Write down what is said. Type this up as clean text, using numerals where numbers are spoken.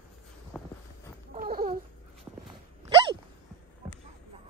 Ay!